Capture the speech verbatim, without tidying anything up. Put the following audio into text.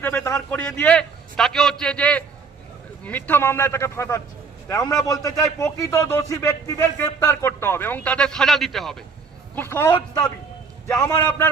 হিসেবে দাঁড় করিয়ে দিয়ে তাকে হচ্ছে যে মিথ্যা মামলায় তাকে ফাঁসাচ্ছে। তাই আমরা বলতে চাই, প্রকৃত দোষী ব্যক্তিদের গ্রেপ্তার করতে হবে এবং তাদের সাজা দিতে হবে। খুব সহজ দাবি যে আমার আপনার।